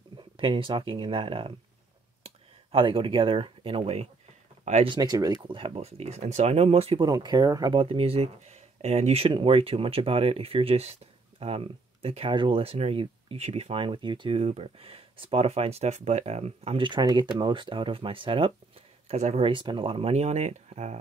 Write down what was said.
Pennystocking and that how they go together in a way. It just makes it really cool to have both of these. And so I know most people don't care about the music, and you shouldn't worry too much about it. If you're just the casual listener, you should be fine with YouTube or Spotify and stuff. But I'm just trying to get the most out of my setup because I've already spent a lot of money on it.